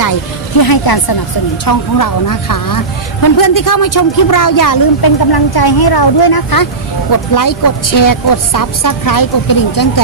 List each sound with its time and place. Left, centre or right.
0.6 s speech: left